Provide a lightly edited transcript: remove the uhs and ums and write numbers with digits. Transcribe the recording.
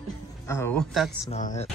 Oh, that's not.